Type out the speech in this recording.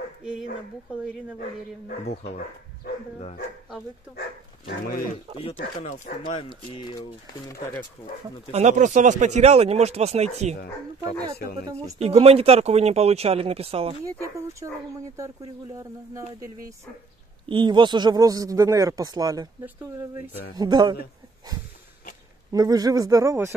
Ирина Бухала, Ирина Валерьевна. Бухала. Да. Да. А вы кто? Мы YouTube канал снимаем и в комментариях написала. Она просто вас потеряла, не может вас найти. Да, Ну понятно, потому попросила найти. что... И гуманитарку вы не получали, написала. Нет, я получала гуманитарку регулярно на Эдельвейсе. И вас уже в розыск ДНР послали. Да что вы говорите? Да. Да. Ну вы живы-здоровы, все.